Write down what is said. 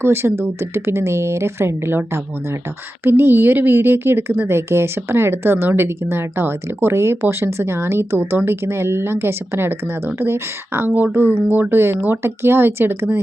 വശം തൂത്തിട്ട് പിന്നെ നേരെ ഫ്രണ്ടിലോട്ടാണ് പോകുന്നത് കേട്ടോ. പിന്നെ ഈ ഒരു വീഡിയോ ഒക്കെ എടുക്കുന്നത് കേശപ്പനാണ് എടുത്ത് തന്നുകൊണ്ടിരിക്കുന്നത് കേട്ടോ. ഇതിൽ കുറേ പോർഷൻസ് ഞാൻ ഈ തൂത്തോണ്ടിരിക്കുന്ന എല്ലാം കേശപ്പനാണ് എടുക്കുന്നത്. അതുകൊണ്ട് ദേ അങ്ങോട്ടും ഇങ്ങോട്ടും എങ്ങോട്ടൊക്കെയാണ് വെച്ചെടുക്കുന്നത്.